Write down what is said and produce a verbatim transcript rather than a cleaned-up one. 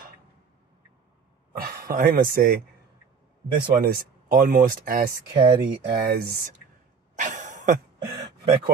I must say, this one is almost as scary as Mech.